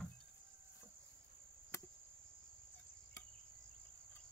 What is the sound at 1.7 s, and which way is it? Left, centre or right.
Cricket, centre.